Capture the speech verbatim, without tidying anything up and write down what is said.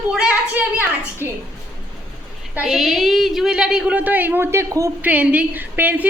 পরে আছি আমি আজকে। তার সাথে- এই জুয়েলারিগুলো তো এই মুহূর্তে খুব ট্রেন্ডিং। পেন্সিল।